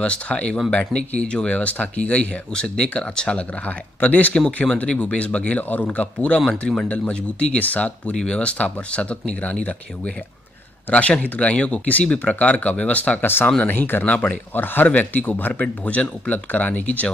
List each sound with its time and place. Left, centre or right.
0.0 s speech: left
13.2 s speech: left
14.1 s speech: left
14.5 s speech: left
15.6 s speech: left